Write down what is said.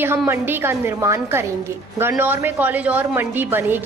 हम मंडी का निर्माण करेंगे। गन्नौर में कॉलेज और मंडी बनेगी।